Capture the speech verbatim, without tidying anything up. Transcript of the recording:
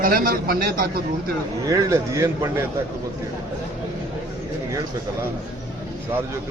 ತಲೆ ಮೇಲೆ ಬಂಡೆ ಹಾಕಿದ್ರು ಅಂತ ಹೇಳಿ. ಹೇಳಿ, ಅದು ಏನು ಬಂಡೆ ಎತ್ತಾಕೋದು ಅಂತ ಹೇಳಿ. ಏನು ಹೇಳ್ಬೇಕಲ್ಲ ಸಾರ್ವಜನಿಕ.